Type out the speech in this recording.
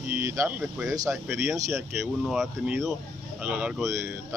Y darles pues esa experiencia que uno ha tenido a lo largo de